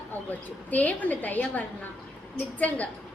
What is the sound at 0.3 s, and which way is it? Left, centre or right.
A woman's voice, left.